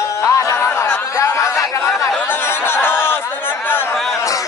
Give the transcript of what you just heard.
Ah, jangan angkat, jangan angkat, jangan angkat.